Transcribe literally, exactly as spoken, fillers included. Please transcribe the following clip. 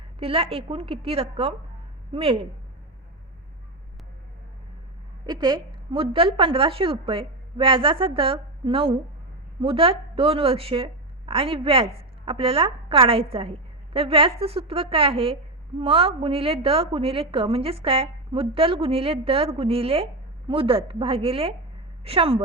तिला एकूण किती रक्कम मिळेल? इथे मुद्दल पंधराशे रुपये, व्याजाचा दर नऊ, मुदत दोन वर्षे आणि व्याज आपल्याला काढायचं आहे. तर व्याजचं सूत्र काय आहे? म गुणिले द गुणिले क, म्हणजेच काय? मुद्दल गुणिले दर गुणिले मुदत भागिले शंभर.